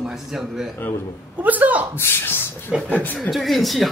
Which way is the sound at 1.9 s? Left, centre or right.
Left.